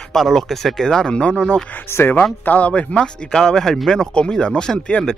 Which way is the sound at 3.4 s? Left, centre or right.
Centre.